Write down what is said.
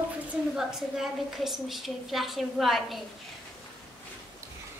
Put in the box a great big Christmas tree flashing brightly.